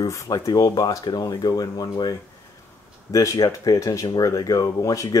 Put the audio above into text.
Like the old box could only go in one way. This, you have to pay attention where they go. But once you get